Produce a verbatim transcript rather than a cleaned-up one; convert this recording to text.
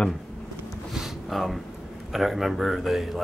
Um, I don't remember the.